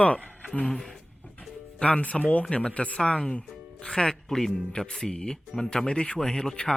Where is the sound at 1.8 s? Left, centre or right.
Centre.